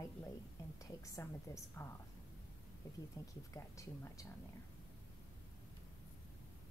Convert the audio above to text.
Lightly and take some of this off if you think you've got too much on there.